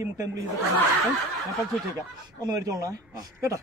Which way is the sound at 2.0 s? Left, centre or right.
Right.